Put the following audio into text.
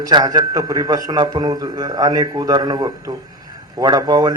चहाच्या टपरीपासून आपण अनेक उदाहरणं बघतो. वडापाववाले.